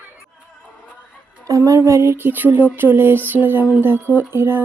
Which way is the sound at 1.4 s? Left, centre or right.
Right.